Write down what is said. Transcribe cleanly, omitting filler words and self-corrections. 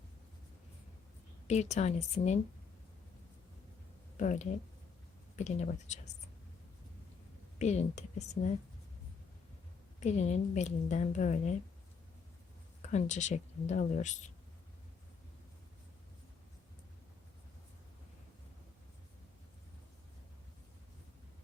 Bir tanesinin böyle beline batacağız. Birinin tepesine, birinin belinden böyle kanca şeklinde alıyoruz.